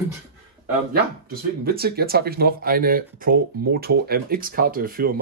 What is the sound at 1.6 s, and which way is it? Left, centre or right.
Speech, right.